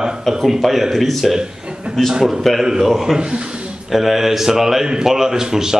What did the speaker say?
Accompagnatrice di sportello. E sarà lei un po' la responsabile.